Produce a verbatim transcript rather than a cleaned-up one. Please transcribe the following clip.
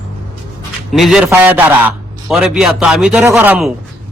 নিজের ফায়া দাঁড়া, পরে বিয়া তো আমি তোরে করামু।